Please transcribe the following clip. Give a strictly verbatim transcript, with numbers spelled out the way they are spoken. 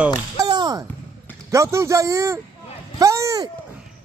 On. Go through, Jair. Fade.